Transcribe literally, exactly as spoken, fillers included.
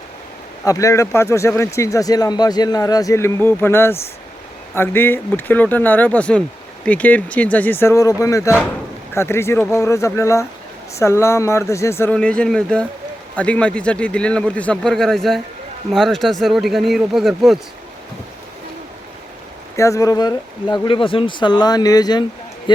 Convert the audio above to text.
आपल्याकडे पाच वर्षापर्यंत चिंच असेल, आंबा असेल, नारळ असेल, लिंबू, फणस, अगदी बुटके लोटं नारळपासून पिके चिंच अशी सर्व रोपं मिळतात. खात्रीची रोपावरच आपल्याला सल्ला, मार्गदर्शन, सर्व नियोजन मिळतं. अधिक माहितीसाठी दिलेल्या नंबरवरती संपर्क करायचा आहे. महाराष्ट्रात सर्व ठिकाणी रोपं घरपोच. त्याचबरोबर लागवडीपासून सल्ला, नियोजन. हे.